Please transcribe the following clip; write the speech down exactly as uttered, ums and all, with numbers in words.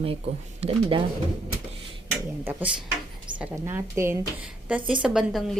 Kamay ko. Ganda. Ayan. Tapos, sara natin. Tapos, sa bandang